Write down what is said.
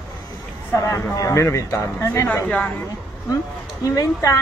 Saranno almeno 20 anni. Almeno 20 anni. In 20 anni.